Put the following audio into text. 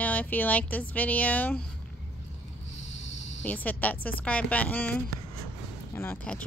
If you like this video, please hit that subscribe button, and I'll catch